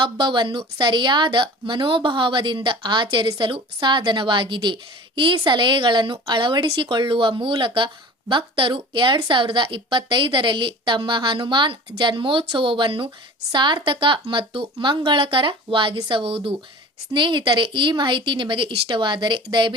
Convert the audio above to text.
ಹಬ್ಬವನ್ನು ಸರಿಯಾದ ಮನೋಭಾವದಿಂದ ಆಚರಿಸಲು ಸಾಧನವಾಗಿದೆ. ಈ ಸಲಹೆಗಳನ್ನು ಅಳವಡಿಸಿಕೊಳ್ಳುವ ಮೂಲಕ ಭಕ್ತರು 2025ರಲ್ಲಿ ತಮ್ಮ ಹನುಮಾನ್ ಜನ್ಮೋತ್ಸವವನ್ನು ಸಾರ್ಥಕ ಮತ್ತು ಮಂಗಳಕರವಾಗಿಸಬಹುದು. ಸ್ನೇಹಿತರೆ, ಈ ಮಾಹಿತಿ ನಿಮಗೆ ಇಷ್ಟವಾದರೆ ದಯವಿಟ್ಟು.